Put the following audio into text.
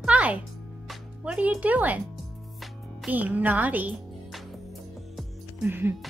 Hi, what are you doing? Being naughty.